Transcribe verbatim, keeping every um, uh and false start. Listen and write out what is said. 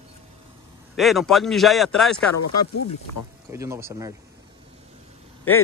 Ei, não pode mijar aí atrás, cara. O local é público. Ó, caiu de novo essa merda. Ei,